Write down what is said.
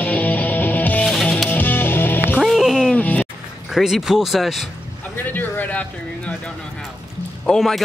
Clean! Crazy pool sesh. I'm gonna do it right after him, even though I don't know how. Oh my god.